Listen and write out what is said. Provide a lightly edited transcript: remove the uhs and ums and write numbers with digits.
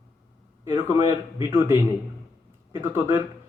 এরকমের ভিডিও দেই নেই, কিন্তু তোদের।